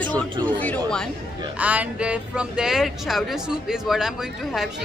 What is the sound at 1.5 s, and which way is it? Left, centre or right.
Speech, centre.